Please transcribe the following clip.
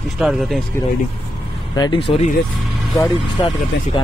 Start करते हैं इसकी राइडिंग सॉरी गाड़ी स्टार्ट करते हैं सिखाना।